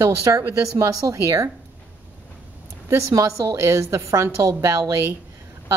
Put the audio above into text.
So we'll start with this muscle here. This muscle is the frontal belly.